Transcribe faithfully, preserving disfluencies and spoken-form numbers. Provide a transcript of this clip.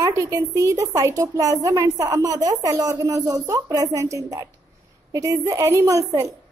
You can see the cytoplasm and some other cell organelles also present in that. It is the animal cell.